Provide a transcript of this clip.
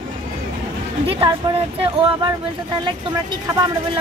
দিয়ে তারপরে হচ্ছে ও আবার বলছে তাহলে তোমরা কি খাবা? আমরা বললাম।